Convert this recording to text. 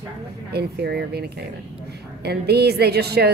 Inferior vena cava. And these, they just show